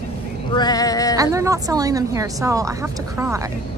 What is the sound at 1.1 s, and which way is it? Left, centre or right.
Speech, centre.